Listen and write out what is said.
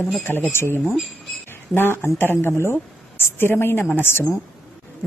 కలగచేయుము. నా అంతరంగములో స్థిరమైన మనస్సును.